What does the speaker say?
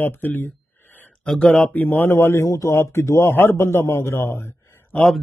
आपके लिए। अगर आप ईमान वाले हों तो आपकी दुआ हर बंदा मांग रहा है। आप।